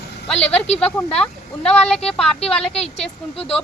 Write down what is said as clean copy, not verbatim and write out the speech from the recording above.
వాళ్ళు ఎవరికి ఇవ్వకుండా ఉన్న వాళ్ళకే, పార్టీ వాళ్ళకే ఇచ్చేసుకుంటూ.